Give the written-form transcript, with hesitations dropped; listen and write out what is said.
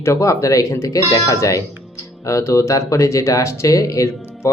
টিকটকও আপনারা এখান থেকে দেখা যায়। তো তারপরে যেটা আসছে এরপর।